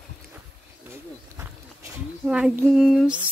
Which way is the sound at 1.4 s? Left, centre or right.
Right.